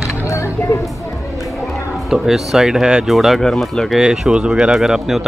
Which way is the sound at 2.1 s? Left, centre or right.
Centre.